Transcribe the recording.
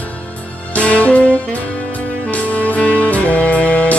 (no speech)